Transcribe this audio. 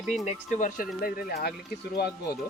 B next ವರ್ಷದಿಂದ ಇದರಲ್ಲಿ ಆಗ್ಲಿಕ್ಕೆ ಶುರು ಆಗ್ಬೋದು.